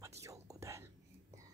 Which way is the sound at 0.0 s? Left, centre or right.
Centre.